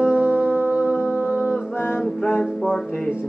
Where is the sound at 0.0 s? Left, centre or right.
Right.